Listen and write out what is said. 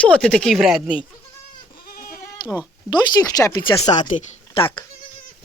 Чого ти такий вредний? О, до всіх вчепиться сати. Так.